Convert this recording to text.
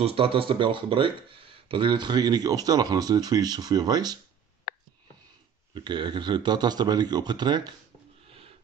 Ons Tatas tabel gebruik. Laat ek net gou enetjie opstel, dan gaan ons net vir julle soveel wys. Ok, ek het gou 'n Tatas tabelletjie opgetrek.